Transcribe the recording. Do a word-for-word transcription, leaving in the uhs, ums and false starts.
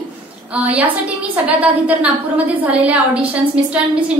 अ, यासाठी मी सगळ्यात आधी तर नागपूरमध्ये झालेल्या auditions mister and miss.